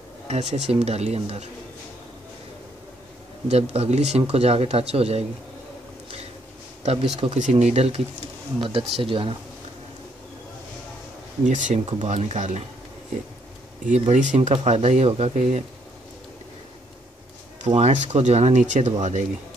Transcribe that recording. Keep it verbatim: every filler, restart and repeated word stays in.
ऐसे सिम डाली अंदर, जब अगली सिम को जाके टच हो जाएगी तब इसको किसी नीडल की मदद से जो है ना ये सिम को बाहर निकालें। ये, ये बड़ी सिम का फ़ायदा ये होगा कि ये पॉइंट्स को जो है ना नीचे दबा देगी।